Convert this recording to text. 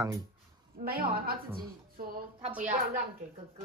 议。没有啊，他自己说他不要让给哥哥。